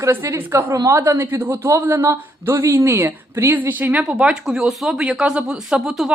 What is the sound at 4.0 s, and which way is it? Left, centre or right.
Speech, centre.